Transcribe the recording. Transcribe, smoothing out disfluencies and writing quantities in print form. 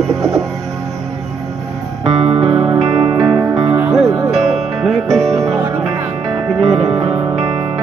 Hey! Merry Christmas. Happy New Year.